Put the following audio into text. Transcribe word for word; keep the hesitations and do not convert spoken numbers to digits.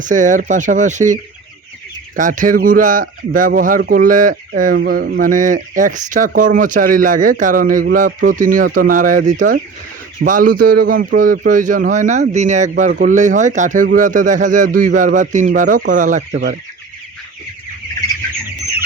এর পাশাপাশি কাঠের গুঁড়া ব্যবহার করলে মানে এক্সট্রা কর্মচারী লাগে, কারণ এগুলা প্রতিনিয়ত নাড়ায় দিতে হয়। বালুতে এরকম প্রয়োজন হয় না, দিনে একবার করলেই হয়। কাঠের গুঁড়াতে দেখা যায় দুইবার বা তিনবারও করা লাগতে পারে।